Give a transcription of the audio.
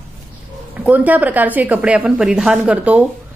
कोणत्या प्रकारचे कपडे आपण परिधान करतो?